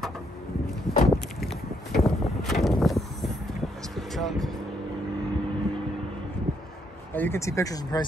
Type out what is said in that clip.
Nice big trunk. Now you can see pictures and prices.